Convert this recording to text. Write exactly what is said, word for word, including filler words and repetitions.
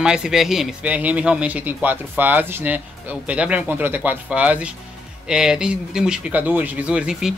Esse V R M. Esse V R M realmente tem quatro fases, né? O P W M controla até quatro fases. É, tem, tem multiplicadores, divisores, enfim.